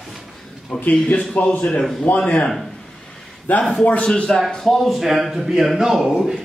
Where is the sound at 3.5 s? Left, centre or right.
Left.